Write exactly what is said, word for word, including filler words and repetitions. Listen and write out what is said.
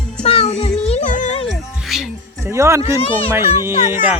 เป่าเดี๋ยวนี้เลย จะย้อนขึ้นคงไม่มีดัง